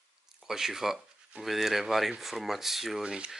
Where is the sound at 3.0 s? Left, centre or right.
Right.